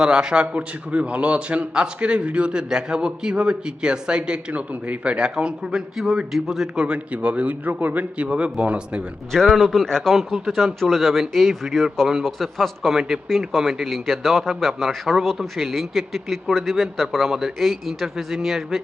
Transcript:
আশা করছি খুবই ভালো আছেন। আজকের এই ভিডিওতে দেখাবো কিভাবে কিকিয়ার সাইটে একটি নতুন ভেরিফাইড অ্যাকাউন্ট খুলবেন, কিভাবে ডিপোজিট করবেন, কিভাবে উইথড্র করবেন, কিভাবে বোনাস নেবেন। যারা নতুন অ্যাকাউন্ট খুলতে চান চলে যাবেন এই ভিডিওর কমেন্ট বক্সে, ফার্স্ট কমেন্টে পিন কমেন্টে লিঙ্কটা দেওয়া থাকবে। আপনারা সর্বপ্রথম সেই লিঙ্কে একটি ক্লিক করে দিবেন, তারপর আমাদের এই ইন্টারফেসে নিয়ে আসবে।